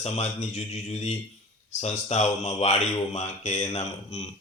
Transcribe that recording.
સમાજની જુદી જુદી સંસ્થાઓમાં, વાડીઓમાં કે એના.